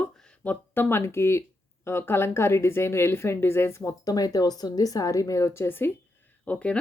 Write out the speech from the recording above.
మొత్తం మనకి Kalamkari design, elephant designs మొత్తం అయితే వస్తుంది శారీ మీద వచ్చేసి. ఓకేనా?